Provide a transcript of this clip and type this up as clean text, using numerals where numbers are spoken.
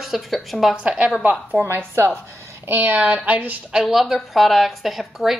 Subscription box I ever bought for myself. And I love their products. They have great